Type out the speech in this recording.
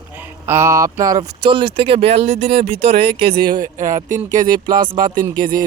আপনার 40 থেকে 42 দিনের ভিতরে KG 3 KG plus বা 3 কেজি।